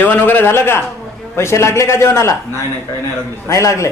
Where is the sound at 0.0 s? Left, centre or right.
Left.